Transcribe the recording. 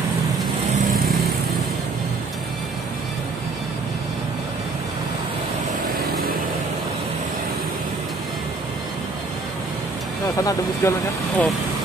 Nah, sana ada bus jalannya. Oh.